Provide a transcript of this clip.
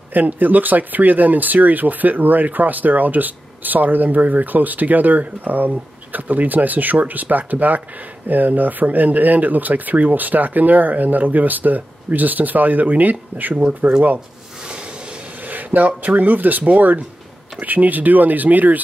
And it looks like three of them in series will fit right across there. I'll just solder them very, very close together. Cut the leads nice and short, just back to back. And from end to end, it looks like three will stack in there, and that'll give us the resistance value that we need. That should work very well. Now, to remove this board, what you need to do on these meters